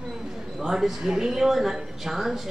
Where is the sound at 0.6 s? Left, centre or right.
Centre.